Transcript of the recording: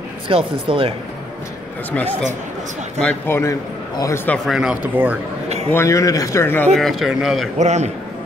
Skeleton's still there. That's messed up. My opponent, all his stuff ran off the board. One unit after another after another. What army?